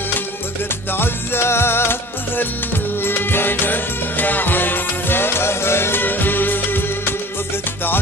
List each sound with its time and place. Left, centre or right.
0.9 s music: left